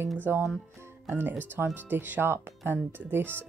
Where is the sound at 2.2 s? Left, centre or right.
Right.